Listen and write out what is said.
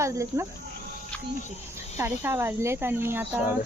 वाजलेत ना? 6:30 वाजलेत आणि आता.